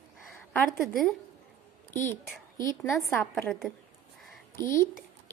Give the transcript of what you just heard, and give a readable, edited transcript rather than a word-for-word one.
அடுத்தது ஈட். ஈட்னா சாப்பிட்றது. ஈட்.